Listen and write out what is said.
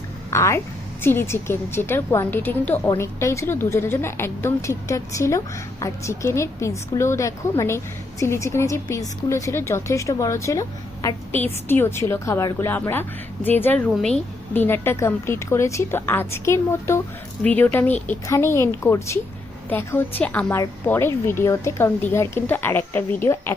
আর chilli chicken, যেটার quantity কিন্তু অনেকটাই ছিল, দুজনের জন্য একদম ঠিকঠাক ছিল। আর চিকেনের পিসগুলোও দেখো, মানে চিলি চিকেনের যে পিসগুলো ছিল যথেষ্ট বড় ছিল আর টেস্টিও ছিল খাবারগুলো। আমরা যে যার রুমেই ডিনারটা কমপ্লিট করেছি। তো আজকের মতো ভিডিওটা আমি এখানেই এন্ড করছি। দেখা হচ্ছে আমার পরের ভিডিওতে, কারণ দীঘার কিন্তু আর একটা ভিডিও।